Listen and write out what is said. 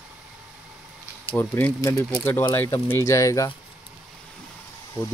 और प्रिंट में भी पॉकेट वाला आइटम मिल जाएगा।